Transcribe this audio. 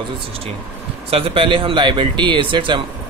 2016। सबसे पहले हम लाइबिलिटी, एसेट्स।